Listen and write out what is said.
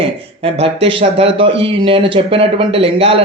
భక్తి శ్రద్ధలతో ఈ నేను చెప్పినటువంటి లింగాల.